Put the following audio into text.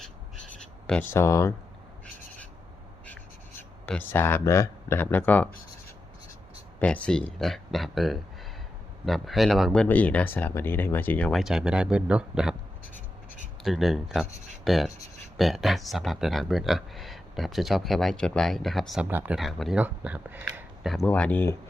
82 83 นะครับ แล้วก็ 84 นะครับ นะครับให้ระวังเบิ้ลไว้อีกนะสำหรับวันนี้นะมาจึงยังไว้ใจไม่ได้เบิ้ลเนาะนะครับ11กับ88นะสำหรับแนวทางเบิ้ลอ่ะ นะครับจะชอบแค่ไว้จดไว้นะครับสำหรับแนวทางวันนี้เนาะนะครับ เมื่อวานนี้